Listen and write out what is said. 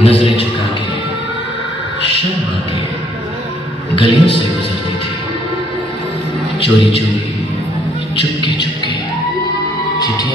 नजरें झुका के, शर्मा के गलियों से गुजरती थी। चोरी चोरी, चुपके चुपके चिट्ठियां।